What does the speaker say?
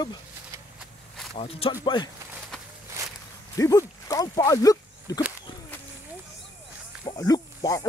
ทุกท่านไป ที่พึ่งกลางป่าลึกนะครับ ป่าลึกป่า